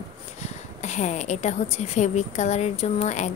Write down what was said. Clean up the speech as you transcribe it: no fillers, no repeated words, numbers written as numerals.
হ্যাঁ, এটা হচ্ছে ফেব্রিক কালারের জন্য।